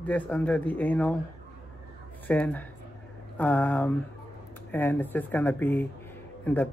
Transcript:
This under the anal fin, and it's just gonna be in the